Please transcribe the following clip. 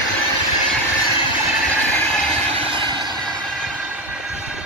(no speech)